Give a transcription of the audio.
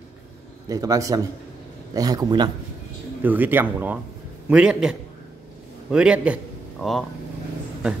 Đây các bác xem này. Đây 2015. Từ cái tem của nó mới đét đẹp. Mới đét đẹp. Đó. Đây.